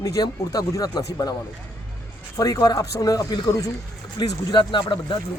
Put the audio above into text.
જેમ ઉડતા ગુજરાત નથી બનાવવાનું. ફરી એકવાર આપ સૌને અપીલ કરું છું, પ્લીઝ ગુજરાતના આપણા બધા જ.